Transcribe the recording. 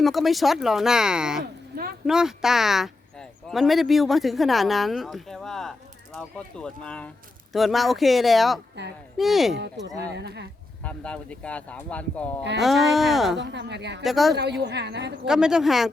มันก็ไม่ช็อตหรอกน่ะเนาะตา ใช่ก็ มันไม่ได้บิวมาถึงขนาดนั้น เอาแค่ว่าเราก็ตรวจมา ตรวจมาโอเคแล้ว นี่ ก็ตรวจมาแล้วนะคะ ทำตามกติกา3 วันก่อน ใช่ค่ะเราต้องทำงาน แต่ก็ เราอยู่ห่างนะคะทุกคน ก็ไม่ต้องห่าง